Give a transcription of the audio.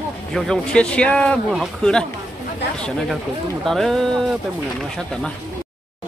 Zoo zoo tshiab tshiab muag hauv khw na. Tam sim no nrog kuv tuaj mus tau lawm, peb mus ntawm no sab tom no.